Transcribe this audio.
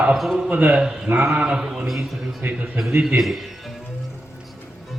ಅಪರೂಪದ ಜ್ಞಾನಾನುಭವವನ್ನು ಈ ಸರಿ ಸಹಿತ ಸವಿದಿದ್ದೀರಿ.